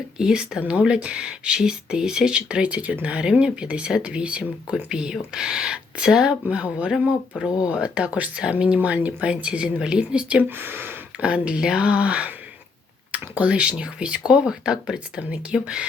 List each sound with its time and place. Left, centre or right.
0.2 s speech: centre
4.7 s speech: centre
10.6 s speech: right
11.2 s speech: right